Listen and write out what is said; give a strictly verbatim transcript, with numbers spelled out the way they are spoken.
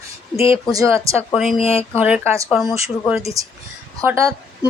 দিয়ে পুজো আচ্চা করে নিয়ে ঘরের কাজকর্ম শুরু করে দিচ্ছি। হঠাৎ।